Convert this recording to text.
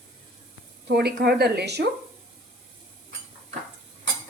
થોડીક હળદર લેશું.